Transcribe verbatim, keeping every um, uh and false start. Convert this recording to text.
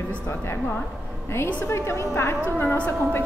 Entrevistou até agora, né? Isso vai ter um impacto na nossa competitividade.